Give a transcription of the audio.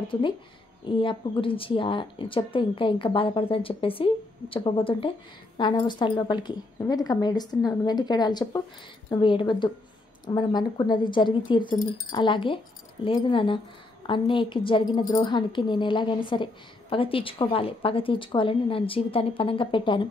ఈ అప్పు గురించి చెప్తే ఇంకా ఇంకా బాధపడుతుందని చెప్పేసి చెప్పబోతుంటే నాన్న వస్తాడు లోపలికి. నువ్వెందుకమ్మ ఏడుస్తున్నావు, నువ్వెందుకు ఏడాలి చెప్పు, నువ్వు ఏడవద్దు, మనం అనుకున్నది జరిగి తీరుతుంది. అలాగే లేదు నాన్న, అన్నయ్యకి జరిగిన ద్రోహానికి నేను ఎలాగైనా సరే పగ తీర్చుకోవాలని నా జీవితాన్ని పణంగా పెట్టాను.